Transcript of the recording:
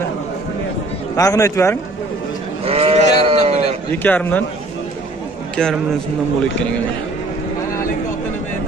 Narxini aytib bering. 2,5dan bo'lyapti. 2,5dan. 2,5 million so'mdan bo'layotgan ekan mana.